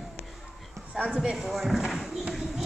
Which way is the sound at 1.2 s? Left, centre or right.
Centre.